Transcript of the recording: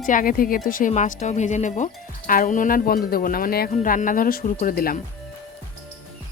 আগে থেকে, তো সেই মাছটাও ভেজে নেব। আর উনুন আর বন্ধ দেবো না, মানে এখন রান্না ধরো শুরু করে দিলাম।